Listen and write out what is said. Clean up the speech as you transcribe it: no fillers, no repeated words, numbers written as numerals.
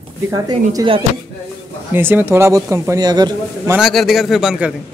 दिखाते हैं, नीचे जाते हैं, नीचे में थोड़ा बहुत कंपनी अगर मना कर देगा तो फिर बंद कर देंगे।